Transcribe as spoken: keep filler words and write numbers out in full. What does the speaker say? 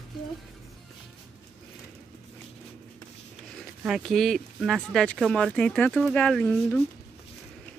Aqui na cidade que eu moro tem tanto lugar lindo.